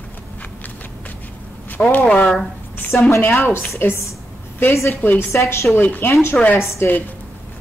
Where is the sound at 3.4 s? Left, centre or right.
Left.